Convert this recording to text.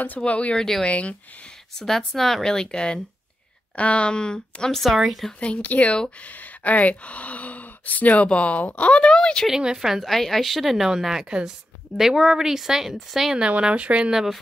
To what we were doing. So that's not really good. I'm sorry. No, thank you. All right. Snowball. Oh, they're only trading with friends. I should have known that because they were already saying that when I was trading them before.